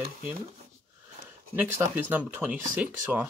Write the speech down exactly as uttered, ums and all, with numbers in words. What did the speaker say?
Him. Next up is number twenty-six, or